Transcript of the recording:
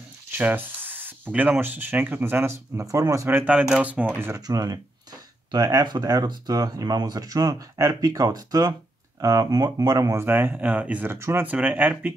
Če pogledamo še enkrat nazaj na formulo, se pravi, tale del smo izračunali. To je f od r od t imamo izračunano, r pika od t moramo zdaj izračunati, se pravi, r pika.